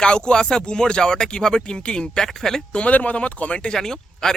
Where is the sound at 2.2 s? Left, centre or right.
Centre.